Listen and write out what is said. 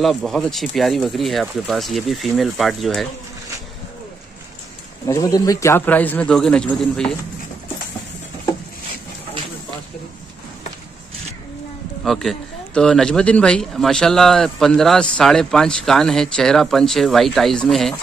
बहुत अच्छी प्यारी बकरी है आपके पास, ये भी फीमेल पार्ट जो है। नजमुद्दीन भाई क्या प्राइस में दोगे नजमुद्दीन भाई ये? ओके, तो नजमुद्दीन भाई माशाल्लाह 15 5.5 कान है, चेहरा पंच है, वाइट आइज में है।